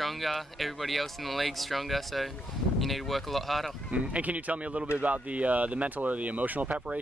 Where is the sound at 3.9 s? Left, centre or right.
Right.